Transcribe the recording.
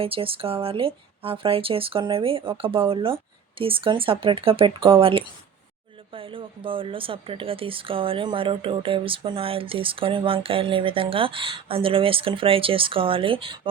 చేసుకోవాలి. ఆ ఫ్రై చేసుకున్నవి ఒక బౌల్లో తీసుకొని సపరేట్గా పెట్టుకోవాలి. ఉల్లిపాయలు ఒక బౌల్లో సపరేట్గా తీసుకోవాలి. మరో 2 table spoon oil తీసుకొని వంకాయలని ఈ విధంగా అందులో వేసుకొని ఫ్రై చేసుకోవాలి.